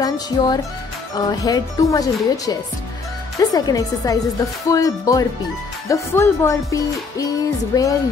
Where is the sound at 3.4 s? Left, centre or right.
Centre.